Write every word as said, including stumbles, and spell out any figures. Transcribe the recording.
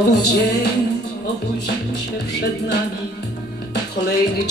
Dzień obudził się przed nami, kolejny.